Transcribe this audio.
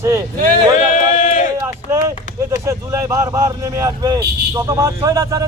আসলে এদেশে জুলাই বারবার নেমে আসবে। যতবার স্বৈরাচারের।